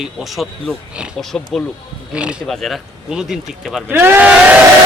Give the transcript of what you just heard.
অসৎ লোক, অসভ্য লোক, দুর্নীতিবাজ এরা কোনোদিন টিকতে পারবে না।